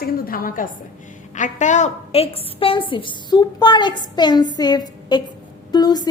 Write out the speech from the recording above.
কিন্তু ধামাকা আছে একটা expensive, super expensive, exclusive.